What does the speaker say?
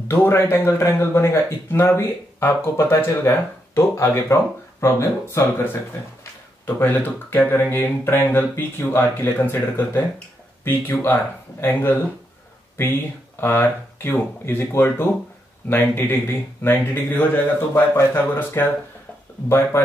दो right angle triangle बनेगा, इतना भी आपको पता चल गया तो आगे प्रॉब्लम सॉल्व कर सकते हैं। तो पहले तो क्या करेंगे, in triangle PQR के लिए कंसिडर करते हैं। PQR angle PRQ is equal to 90 degree, 90 degree हो जाएगा तो बाय पाइथागोरस क्या, बाय।